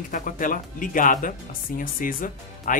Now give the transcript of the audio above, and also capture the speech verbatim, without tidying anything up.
Que tá com a tela ligada, assim, acesa. Aí